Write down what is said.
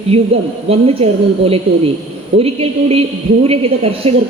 യുഗം വന്നു ചേർന്നതുപോലെ തോന്നി. ഒരിക്കൽ കൂടി ഭൂരഹിത കർഷകർക്ക്.